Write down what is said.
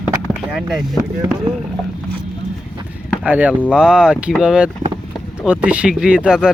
আরে আল্লাহ, কিভাবে অতি শীঘ্রই তাড়াতাড়ি।